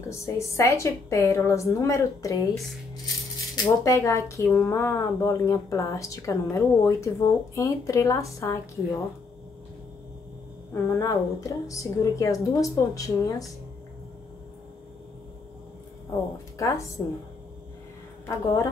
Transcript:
6, 7 pérolas número 3. Vou pegar aqui uma bolinha plástica número 8 e vou entrelaçar aqui, ó. Uma na outra. Seguro aqui as duas pontinhas. Ó, ficar assim, ó. Agora,